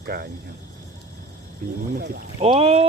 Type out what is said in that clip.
กายนี่ครับ ปีนี้มันสิโอ้